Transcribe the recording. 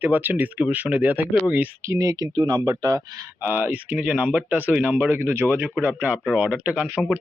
পাচ্ছেন, ডিসক্রিপশনে দেওয়া থাকবে এবং স্ক্রিনে কিন্তু নাম্বারটা, স্ক্রিনে যে নাম্বারটা আছে ওই নাম্বারেও কিন্তু যোগাযোগ করে আপনি আপনার অর্ডারটা কনফার্ম করতে।